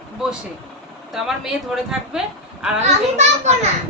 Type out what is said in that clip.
বসে। তো আমার মেয়ে ধরে থাকবে আর আমি বেলুনগুলো ফাটাবো।